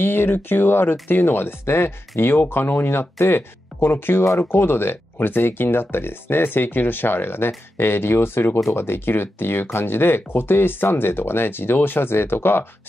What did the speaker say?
PLQR っていうのがですね、利用可能になって、この QR コードで、これ税金だったりですね、請求の支払いがね、利用することができるっていう感じで、固定資産税とかね、自動車税とか、